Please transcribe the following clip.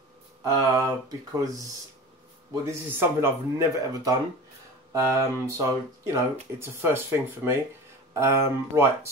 Because, well, this is something I've never ever done. So, you know, it's a first thing for me. Right.